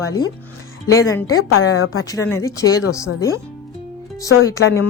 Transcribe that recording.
లేదంటే పచ్చడి అనేది చేదు వస్తుంది. సో ఇట్లా.